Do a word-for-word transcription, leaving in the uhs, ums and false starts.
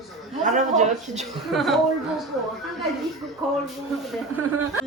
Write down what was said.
할아버지 왜 이렇게 좋아? 거울 보고 한 가지 입고 거울 보고 그래.